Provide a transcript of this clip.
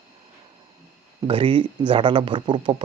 घरी झाडाला भरपूर पपई.